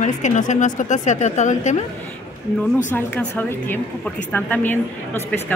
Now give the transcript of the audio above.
Que no sean mascotas, ¿se ha tratado el tema? No nos ha alcanzado el tiempo porque están también los pescadores.